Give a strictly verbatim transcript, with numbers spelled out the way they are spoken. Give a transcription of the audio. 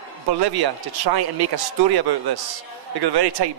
Bolivia to try and make a story about this. They've got a very tight.